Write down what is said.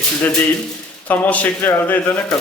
Şekilde değil. Tam o şekli elde edene kadar.